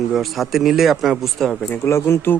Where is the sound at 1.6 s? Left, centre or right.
Left.